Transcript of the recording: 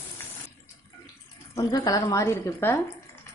கொஞ்சம் கலர் மாறி இருக்குது இப்போ.